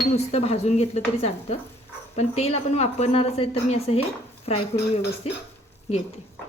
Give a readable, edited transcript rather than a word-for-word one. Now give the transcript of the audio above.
नुसतं भाजून घेतलं तरी चालतं, पण तेल आपण वापरणारच आहे तर मी असं हे फ्राय करून व्यवस्थित घेते.